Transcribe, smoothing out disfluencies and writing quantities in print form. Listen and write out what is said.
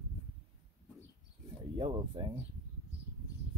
A yellow thing.